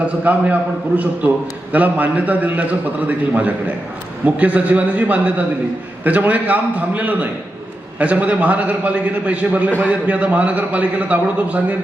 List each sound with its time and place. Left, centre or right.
0.0 s a man's voice: right